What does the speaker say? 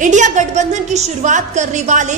India गठबंधन की शुरुआत करने वाले।